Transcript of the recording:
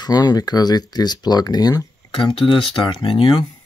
Phone because it is plugged in. Come to the start menu.